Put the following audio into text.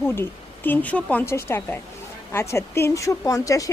Hoodie 350 টাকায়। আচ্ছা, 350।